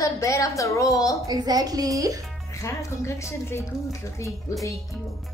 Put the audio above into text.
Not bad after all. Exactly. Ha, concoction.